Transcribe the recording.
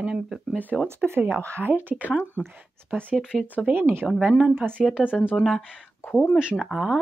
In dem Missionsbefehl ja auch, heilt die Kranken. Es passiert viel zu wenig. Und wenn, dann passiert das in so einer komischen Art.